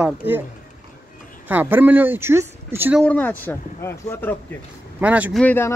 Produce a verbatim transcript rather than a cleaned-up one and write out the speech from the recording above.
E, ha, bir million uch yuz ichida o'rnatishi. Ha, shu atrofga. Mana shu bu yerdan.